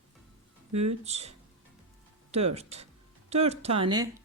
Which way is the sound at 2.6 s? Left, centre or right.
Centre.